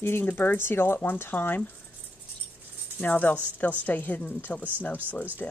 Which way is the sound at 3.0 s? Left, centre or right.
Left.